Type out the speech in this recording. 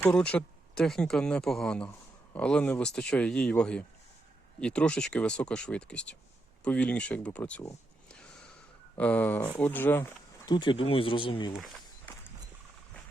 Коротше, техніка непогана, але не вистачає їй ваги. І трошечки висока швидкість. Повільніше, якби працював. Отже, тут, я думаю, зрозуміло.